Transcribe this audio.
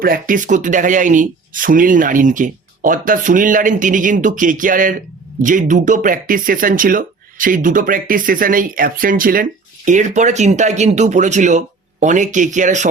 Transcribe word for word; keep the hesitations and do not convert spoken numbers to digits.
Practice করতে দেখা যায়নি সুনীল নারিনকে। অর্থাৎ সুনীল নারিন তিনি কিন্তু কেকেআরের যেই দুটো প্র্যাকটিস সেশন ছিল, সেই দুটো প্র্যাকটিস সেশনেই অ্যাবসেন্ট ছিলেন। এরপরে চিন্তায় কিন্তু পড়েছিল অনেক কেকেআরের।